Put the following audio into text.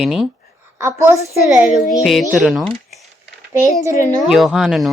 విని అపోస్తలులు విని పేతురును పేతురును యోహానును.